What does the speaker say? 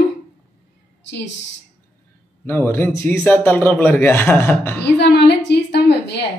Cheese. நான் ஒரே சீஸாக தள்ளுற போல இருக்கா. பீஸானாலே சீஸ் தான் பேபி.